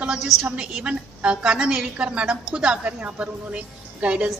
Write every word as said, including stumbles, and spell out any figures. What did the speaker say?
Psychologist हमने even कानन एरिकर madam खुद आकर यहाँ पर उन्होंने गाइडेंस।